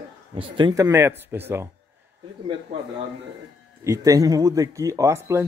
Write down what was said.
Uns 30 metros, pessoal. 30 metros quadrados, né? E tem muda aqui, ó as plantinhas.